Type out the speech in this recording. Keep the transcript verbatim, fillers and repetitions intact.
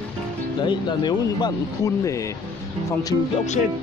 Đấy là nếu như bạn phun để phòng trừ cái ốc sên.